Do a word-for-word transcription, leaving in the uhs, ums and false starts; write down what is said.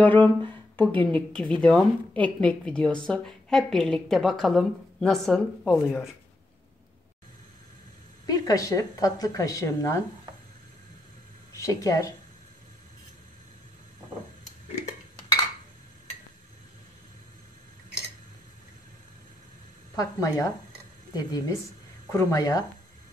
Bugünlük videom ekmek videosu. Hep birlikte bakalım nasıl oluyor. Bir kaşık tatlı kaşığımdan şeker, pakmaya dediğimiz kurumaya.